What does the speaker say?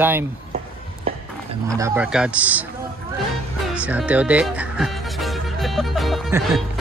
Time. Ang mga Dabarkads. Si Ate Ode.